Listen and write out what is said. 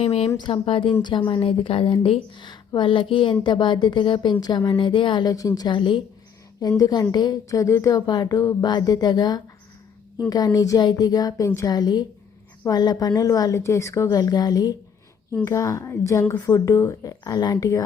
మేమేం సంపాదించామనేది కాదండి, వాళ్ళకి ఎంత బాధ్యతగా పెంచామనేది ఆలోచించాలి. ఎందుకంటే చదువుతో పాటు బాధ్యతగా ఇంకా నిజాయితీగా పెంచాలి. వాళ్ళ పనులు వాళ్ళు చేసుకోగలగాలి. ఇంకా జంక్ ఫుడ్డు అలాంటివి.